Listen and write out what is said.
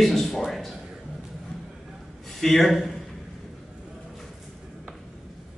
Reasons for it. Fear.